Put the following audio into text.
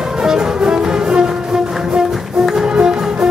(no speech)